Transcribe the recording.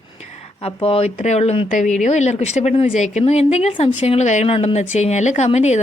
അപ്പോൾ ഇത്രയേ ഉള്ളൂ ഇന്നത്തെ വീഡിയോ. എല്ലാവർക്കും ഇഷ്ടപ്പെട്ടെന്ന് വിചാരിക്കുന്നു. എന്തെങ്കിലും സംശയങ്ങളോ കാര്യങ്ങളുണ്ടെന്ന് വെച്ച് കഴിഞ്ഞാൽ കമൻറ്റ് ചെയ്താൽ.